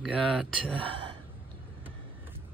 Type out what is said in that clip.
Got.